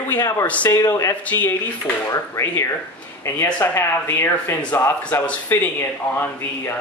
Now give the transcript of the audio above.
We have our Saito FG84 right here. And yes, I have the air fins off because I was fitting it on the